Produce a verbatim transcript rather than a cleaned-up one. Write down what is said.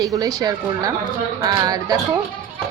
এগুলোই শেয়ার করলাম। আর দেখো।